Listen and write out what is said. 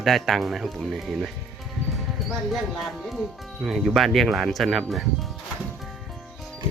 ได้ตังค์นะครับผมเนี่ยเห็นไหม บ้านเลี้ยงหลานนี่ อยู่บ้านเลี้ยงหลานสั้นครับนะ